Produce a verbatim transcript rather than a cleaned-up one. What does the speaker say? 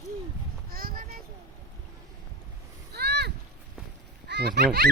Arkadaş.